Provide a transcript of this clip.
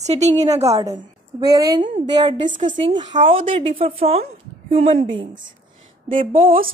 Sitting in a garden, wherein they are discussing how they differ from human beings. They boast.